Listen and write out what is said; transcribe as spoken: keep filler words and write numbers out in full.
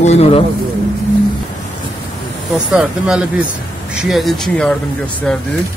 Qoyun ora. Dostlar, deməli biz pişiyə ilkin yardım göstərdik.